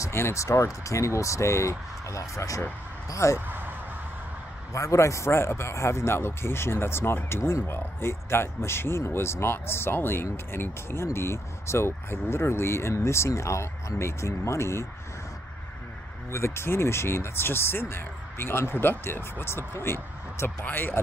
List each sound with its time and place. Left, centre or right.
0.0 s speech: left
3.3 s a sound: right
4.7 s a man's voice: left
16.3 s a man's voice: left